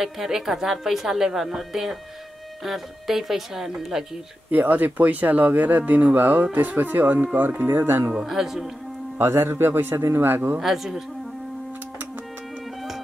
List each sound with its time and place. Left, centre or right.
0.0 s a woman's voice: centre
4.5 s a man's voice: right
8.3 s a woman's voice: centre
9.2 s a man's voice: right
10.6 s a woman's voice: centre